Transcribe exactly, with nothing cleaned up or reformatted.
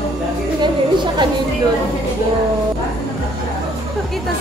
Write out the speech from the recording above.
Tingnan niyo siya kanindot. Pakita.